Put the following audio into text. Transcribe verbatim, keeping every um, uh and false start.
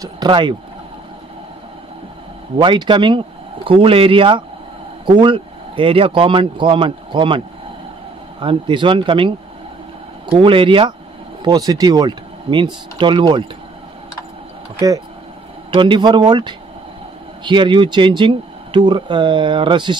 Drive. White coming cool area, cool area, common, common, common, and this one coming cool area positive volt, means twelve volt. Okay, twenty-four volt. Here you changing to uh, resistor.